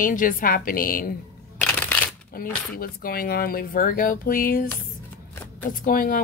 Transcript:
Changes happening. Let me see what's going on with Virgo, please. What's going on?